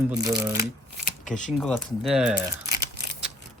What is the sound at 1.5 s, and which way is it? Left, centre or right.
Speech, centre.